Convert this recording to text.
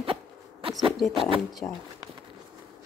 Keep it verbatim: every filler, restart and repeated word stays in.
Maksud dia tak lancar.